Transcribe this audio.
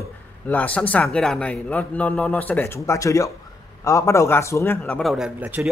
Là sẵn sàng cái đàn này nó sẽ để chúng ta chơi điệu. Bắt đầu gạt xuống nhé, là bắt đầu để chơi điệu.